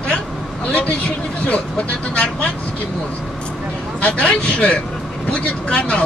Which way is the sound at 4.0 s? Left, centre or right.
Left.